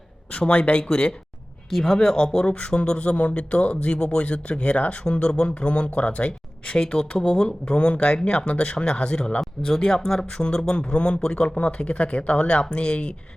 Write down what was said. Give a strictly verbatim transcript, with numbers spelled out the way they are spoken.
সময় ব্যয় করে কিভাবে অপরূপ সৌন্দর্যমণ্ডিত জীববৈচিত্র্যে ঘেরা সুন্দরবন ভ্রমণ করা যায়, সেই তথ্যবহুল ভ্রমণ গাইড নিয়ে আপনাদের সামনে হাজির হলাম। যদি আপনার সুন্দরবন ভ্রমণ পরিকল্পনা থেকে থাকে, তাহলে আপনি এই।